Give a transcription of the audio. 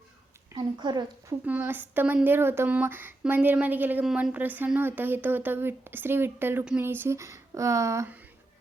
आणि खरंच खूप मस्त मंदिर होतं. मंदिरमध्ये गेलं की मन प्रसन्न होतं. इथं होतं श्री विठ्ठल रुक्मिणीची.